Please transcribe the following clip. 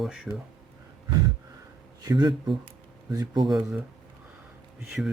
Başlıyor. Kibrit bu. Zippo gazı. Bir kibrit.